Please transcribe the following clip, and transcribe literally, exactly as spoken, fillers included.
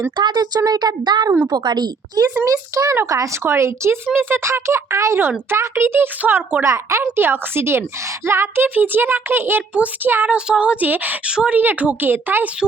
তাদের জন্য এটা দারুণ উপকারী। কিশমিশ কেন কাজ করে? কিশমিশে থাকে আয়রন, প্রাকৃতিক শর্করা, অ্যান্টিঅক্সিডেন্ট। রাতে ভিজিয়ে রাখলে এর পুষ্টি আরও সহজে শরীরে ঢোকে, তাই।